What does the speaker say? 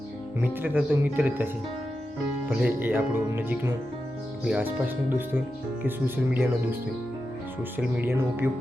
મિત્રતા તો મિત્રતા છે, ભલે એ આપણો નજીકનો, આપણી આસપાસનો દોસ્ત હોય કે સોશિયલ મીડિયાનો દોસ્ત હોય. સોશિયલ મીડિયાનો ઉપયોગ.